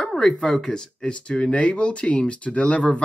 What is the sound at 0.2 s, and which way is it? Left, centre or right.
Speech, left.